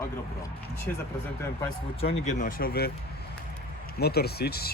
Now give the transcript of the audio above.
AgroPro. Dzisiaj zaprezentuję Państwu ciągnik jednoosiowy Motor Sich.